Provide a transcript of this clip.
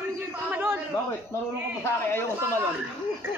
Tumalon. Bakit? Marunong ka ba sa akin? Ayoko tumalon.